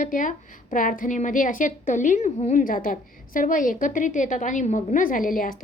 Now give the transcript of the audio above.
त्या प्रार्थनेमध्ये असे तल्लीन होऊन जातात. सर्व एकत्रित येतात आणि मग्न झालेले असतात.